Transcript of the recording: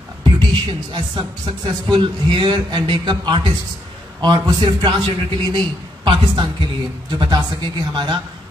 Beauticians, as successful hair and makeup artists, और वो सिर्फ ट्रांसजेंडर के लिए नहीं, पाकिस्तान के लिए, जो बता सके कि हमारा।